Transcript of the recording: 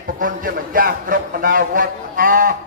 ប្រគុណជាម្ចាស់គ្រប់បណ្ដាវត្តអស់។